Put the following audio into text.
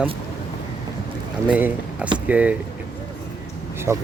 আমি আজকে সকাল।